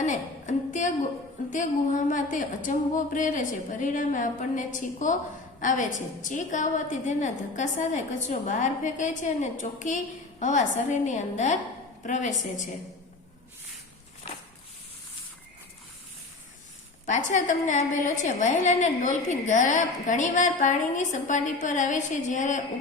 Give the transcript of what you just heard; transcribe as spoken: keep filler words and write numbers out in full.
અને અંત્ય અંત્યગુહામાં તે અચંબો પ્રેરે છે. પરિણામે આપણને છીંકો આવે છે. છીંક આવવાથી તેના ધક્કા સાથે કચરો બહાર ફેંકાય છે અને ચોખ્ખી હવા શરીરની અંદર પ્રવેશે છે. પાછળ તમને આપેલો છે, વહેલ અને ડોલ્ફિન ઘણીવાર પાણીની સપાટી પર આવે છે જ્યારે.